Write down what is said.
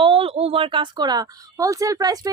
All over কাজ করা, wholesale price.